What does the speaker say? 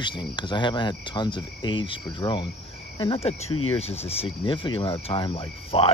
Interesting, because I haven't had tons of aged Padrón, and not that 2 years is a significant amount of time, like 5